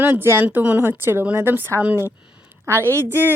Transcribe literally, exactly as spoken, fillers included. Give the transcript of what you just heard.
জ্যান্ত মনে হচ্ছিলো, মানে একদম সামনে। আর এই যে।